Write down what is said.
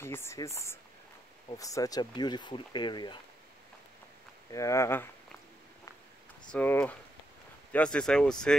Pieces of such a beautiful area. Yeah. So just as I was saying.